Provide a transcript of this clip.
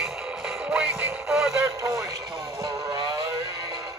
Waiting for their toys to arrive.